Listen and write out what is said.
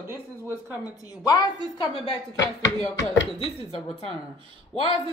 This is what's coming to you. Why is this coming back to Cancer, Leo? Because this is a return. Why is